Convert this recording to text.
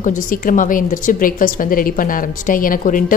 கொஞ்சம் சீக்கிரமாகவே எழுந்திரிச்சு பிரேக்ஃபாஸ்ட் வந்து ரெடி பண்ண ஆரம்பிச்சிட்டேன். எனக்கு ஒரு